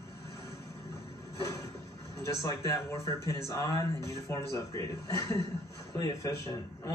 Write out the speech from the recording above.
And just like that, warfare pin is on and uniform is upgraded. Really efficient.